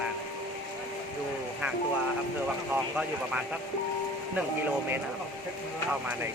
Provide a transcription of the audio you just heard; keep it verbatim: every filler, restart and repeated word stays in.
อยู่ห่างตัวอำเภอวังทองก็อยู่ประมาณสัก หนึ่งกิโลเมตรนะครับ เข้ามาใน